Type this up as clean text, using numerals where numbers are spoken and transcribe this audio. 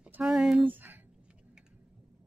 Times.